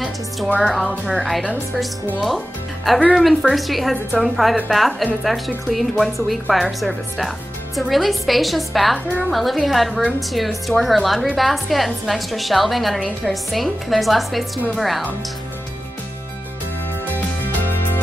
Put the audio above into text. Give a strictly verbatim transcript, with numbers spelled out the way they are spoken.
To store all of her items for school. Every room in First Street has its own private bath, and it's actually cleaned once a week by our service staff. It's a really spacious bathroom. Olivia had room to store her laundry basket and some extra shelving underneath her sink. There's a lot of space to move around.